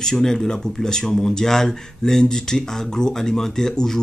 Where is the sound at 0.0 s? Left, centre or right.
Centre.